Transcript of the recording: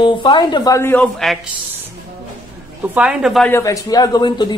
To find the value of x, we are going to